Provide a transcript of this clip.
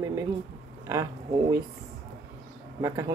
Mesmo arroz, macarrão.